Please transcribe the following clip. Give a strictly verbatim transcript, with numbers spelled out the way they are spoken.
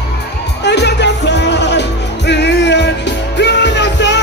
I just a fall. You understand?